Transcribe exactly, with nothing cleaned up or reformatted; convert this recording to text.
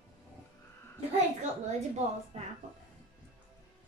He's got loads of balls now.